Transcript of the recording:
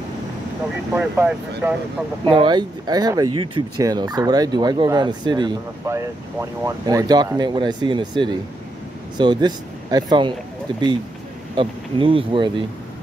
W25 returning from the fire. No, I have a YouTube channel. So what I do, I go around the city and I document what I see in the city. So this I found to be newsworthy.